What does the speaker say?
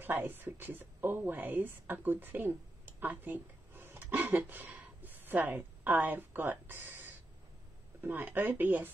Place, which is always a good thing, I think. So I've got my OBS.